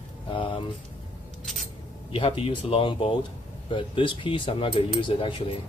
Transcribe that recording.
You have to use the long bolt, but this piece I'm not going to use it actually.